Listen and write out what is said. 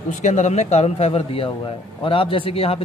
उसके अंदर हमने कार्बन फाइबर दिया हुआ है। और आप जैसे कि यहाँ पे